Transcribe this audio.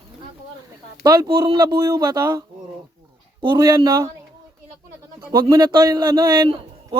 Tol, purong labuyo ba to? Puro. Puro yan, no? Wag mo na tol, ano.